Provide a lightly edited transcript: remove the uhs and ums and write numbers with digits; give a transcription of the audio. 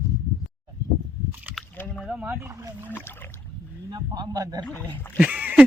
ஏதோ மாட்டிருக்கீங்க. மீனா பாம்பா தெரியல.